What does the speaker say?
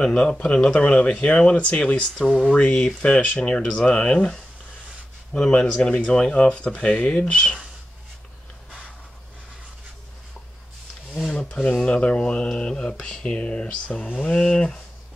And I'll put another one over here. I want to see at least 3 fish in your design. One of mine is going to be going off the page. And I'll put another one up here somewhere.